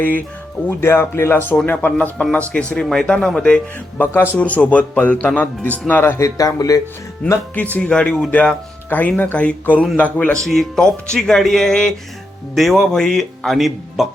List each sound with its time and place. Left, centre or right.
0.7 s speech: left; by 3.6 s centre
3.9 s speech: left
4.4 s speech: centre
6.1 s a man's voice: left
7.5 s speech: centre
10.4 s speech: centre